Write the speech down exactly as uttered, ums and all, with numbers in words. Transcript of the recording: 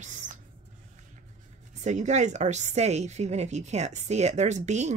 So you guys are safe, even if you can't see it. There's beings.